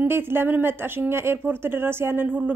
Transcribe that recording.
እንዴት ለምን መጣሽ? እኛ ኤርፖርት ድረስ ያንን ሁሉ